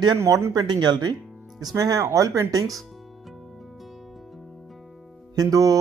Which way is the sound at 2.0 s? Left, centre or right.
Right.